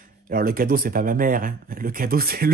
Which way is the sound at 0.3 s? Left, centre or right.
Right.